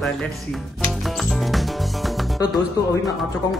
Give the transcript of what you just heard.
है, let's see. तो दोस्तों अभी मैं आ चुका हूँ।